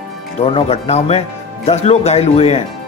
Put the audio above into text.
दोनों घटनाओं में 10 लोग घायल हुए हैं।